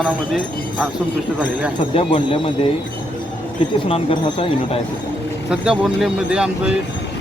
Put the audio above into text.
मध्ये संतुष्ट झालेले आहे. सध्या बोंडल्यामध्ये किती स्नानगृहाचा युनिट आहे सध्या? सध्या बोंडलेमध्ये आमचं